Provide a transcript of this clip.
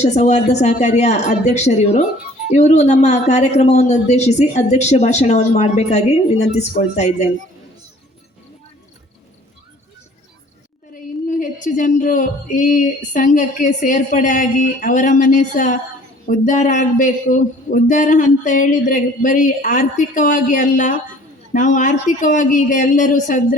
ಸೌಹಾರ್ದ ಸಹಕಾರಿಯ ಅಧ್ಯಕ್ಷರಿವರು. ಇವರು ನಮ್ಮ ಕಾರ್ಯಕ್ರಮವನ್ನು ಉದ್ದೇಶಿಸಿ ಅಧ್ಯಕ್ಷ ಭಾಷಣವನ್ನು ಮಾಡಬೇಕಾಗಿ ವಿನಂತಿಸಿಕೊಳ್ತಾ ಇದ್ದೇನೆ. ಇನ್ನೂ ಹೆಚ್ಚು ಜನರು ಈ ಸಂಘಕ್ಕೆ ಸೇರ್ಪಡೆ ಆಗಿ ಅವರ ಮನೆ ಸಹ ಉದ್ಧಾರ ಆಗಬೇಕು. ಉದ್ಧಾರ ಅಂತ ಹೇಳಿದರೆ ಬರೀ ಆರ್ಥಿಕವಾಗಿ ಅಲ್ಲ, ನಾವು ಆರ್ಥಿಕವಾಗಿ ಈಗ ಎಲ್ಲರೂ ಸದೃಢ.